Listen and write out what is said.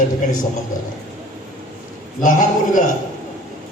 ठिकाणी संबंध आला. लहान मुलगा.